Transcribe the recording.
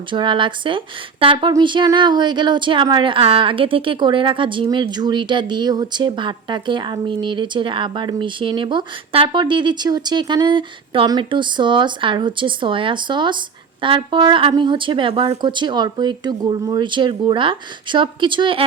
ঝরঝরা লাগছে। তারপর মিশিয়ে নেওয়া হয়ে গেলে হচ্ছে আমার আগে থেকে করে রাখা জিমের ঝুড়িটা দিয়ে হচ্ছে ভাতটাকে আমি নেড়ে চেড়ে আবার মিশিয়ে নেব। তারপর দিয়ে দিচ্ছি হচ্ছে এখানে টমেটো সস আর হচ্ছে সয়া সস। তারপর আমি হচ্ছে ব্যবহার করছি অল্প একটু গোলমরিচের গুঁড়া। সব কিছু।